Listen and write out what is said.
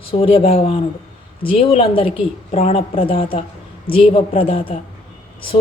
సూర్యభగవానుడు జీవులందరికీ ప్రాణప్రదాత, జీవప్రదాత.